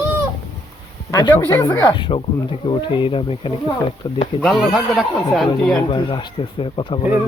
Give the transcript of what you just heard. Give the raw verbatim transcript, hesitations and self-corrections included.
Aunty অফিসে গেছে গা? দৃশ্য, ঘুম থেকে উঠে এরাম এখানে কিছু একটা দেখেছিল, জানলা থাকবে ডাকতেছে আন্টি আন্টি। আসতেছে কথা বলার।